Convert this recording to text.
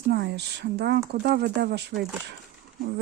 Знаєш, да, куди веде ваш вибір?